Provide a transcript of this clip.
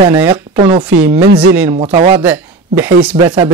كان يقطن في منزل متواضع بحي سباتة.